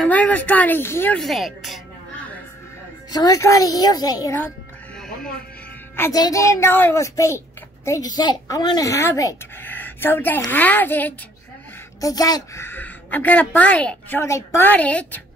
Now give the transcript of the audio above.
Somebody was trying to use it. Someone was trying to use it, you know? And they didn't know it was fake. They just said, I want to have it. So they had it. They said, I'm going to buy it. So they bought it.